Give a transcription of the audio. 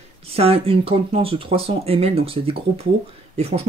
C'est une contenance de 300 ml, donc c'est des gros pots. Et franchement,